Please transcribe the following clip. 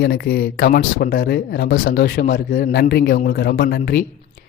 எனக்கு கமெண்ட்ஸ் பண்ணுறாரு. ரொம்ப சந்தோஷமாக இருக்குது. நன்றிங்க, உங்களுக்கு ரொம்ப நன்றி.